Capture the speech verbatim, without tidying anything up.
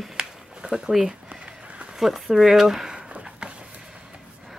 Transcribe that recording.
Quickly flip through.